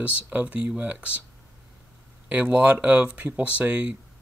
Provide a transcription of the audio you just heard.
Of the UX. A lot of people say